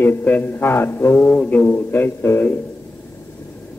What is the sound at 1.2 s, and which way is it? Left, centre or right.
Speech, centre.